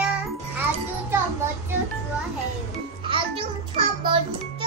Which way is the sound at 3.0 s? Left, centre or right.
Centre.